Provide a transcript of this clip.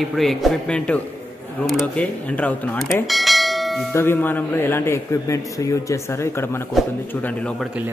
ఇప్పుడు ఎక్విప్మెంట్ రూమ్లోకి ఎంటర్ అవుతున్నాం. అంటే యుద్ధ విమానంలో ఎలాంటి ఎక్విప్మెంట్స్ యూజ్ చేస్తారో ఇక్కడ మనకు ఉంటుంది. చూడండి లోపలికి వెళ్ళే.